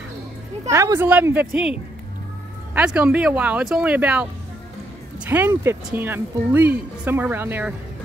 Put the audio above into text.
That was 11:15. That's gonna be a while. It's only about 10:15, I believe, somewhere around there.